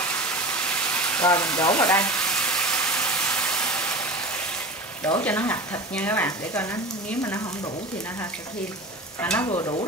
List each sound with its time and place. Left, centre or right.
0.0 s frying: centre
5.2 s speech: centre
9.2 s speech: centre
9.5 s speech: centre